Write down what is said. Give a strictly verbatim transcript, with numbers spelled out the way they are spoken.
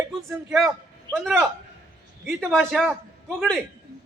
एकूण संख्या पंधरा. गीतभाषा कोकणी.